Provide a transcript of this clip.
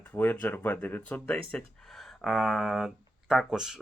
Voyager V910. Також.